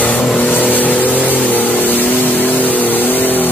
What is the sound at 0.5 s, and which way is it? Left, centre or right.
Vehicle, left.